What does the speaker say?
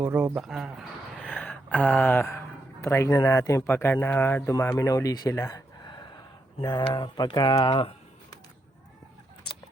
Baka try na natin pagka na dumami na uli sila na pagka.